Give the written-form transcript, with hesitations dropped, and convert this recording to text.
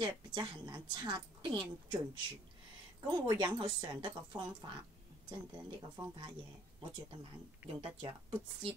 比較很難插電進去。咁我然後想到個方法，真的呢個方法也我覺得蠻用得着，不知。